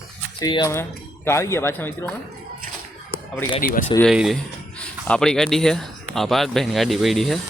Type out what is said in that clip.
છીએ અમે તો આવી ગયા પાછા મિત્રો. અમે આપણી ગાડી પાસે જઈ રહી, આપણી ગાડી છે, આ ભારતભાઈની ગાડી પડી છે.